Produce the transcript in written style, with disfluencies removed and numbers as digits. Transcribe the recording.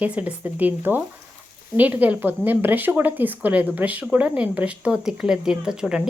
దీంతో నీట్గా వెళ్ళిపోతుంది. నేను బ్రష్ కూడా తీసుకోలేదు, బ్రష్ కూడా నేను బ్రష్తో తిక్కలేదు దీంతో చూడండి.